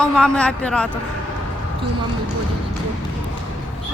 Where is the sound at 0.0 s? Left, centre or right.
Centre.